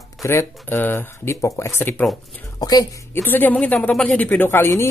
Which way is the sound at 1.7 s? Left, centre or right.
Left.